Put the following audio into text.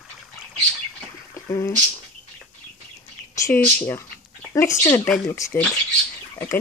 Two here. Next to the bed looks good. Okay.